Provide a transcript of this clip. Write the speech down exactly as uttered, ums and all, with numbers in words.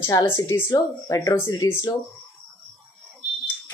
చాలా సిటీస్లో, మెట్రో సిటీస్లో.